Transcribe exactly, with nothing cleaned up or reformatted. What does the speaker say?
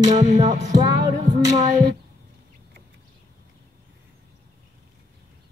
I'm not proud of my.